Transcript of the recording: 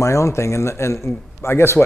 My own thing. And I guess what